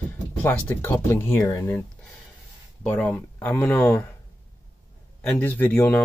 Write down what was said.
Plastic coupling here, and then, but I'm gonna end this video now.